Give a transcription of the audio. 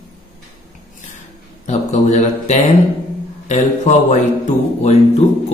आपका हो जाएगा tan alpha by 2 और इंटू।